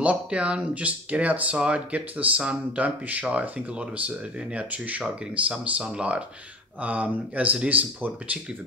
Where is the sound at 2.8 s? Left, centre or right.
Right.